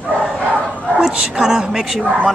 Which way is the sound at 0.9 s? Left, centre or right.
Centre.